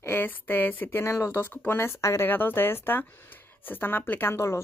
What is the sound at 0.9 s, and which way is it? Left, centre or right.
Speech, left.